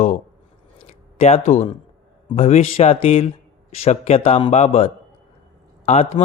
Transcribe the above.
त्यातून भविष्यातील शक्यतांबाबत.